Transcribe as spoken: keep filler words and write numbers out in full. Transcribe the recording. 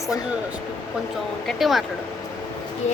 కొంచెం కొంచెం గట్టిగా మాట్లాడు.